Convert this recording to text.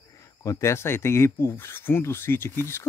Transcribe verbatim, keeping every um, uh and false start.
Acontece aí, tem que vir pro fundo do sítio aqui descansar.